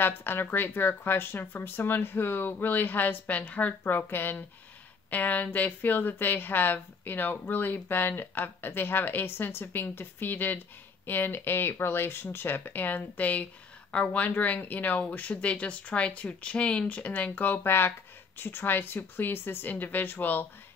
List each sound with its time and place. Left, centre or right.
0.0 s speech: left